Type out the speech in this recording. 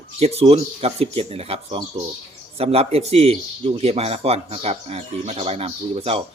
70 กับ 17นี่แหละครับสองตัวสำหรับ FC อยู่กรุงเทพมหานครนะครับที่มาถวายน้ำปูอยู่เศร้า